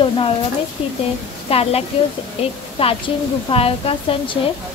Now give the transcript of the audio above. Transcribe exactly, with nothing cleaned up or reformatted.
लोनावला में स्थित है। कार्ला केव्स एक प्राचीन गुफाओं का संच है।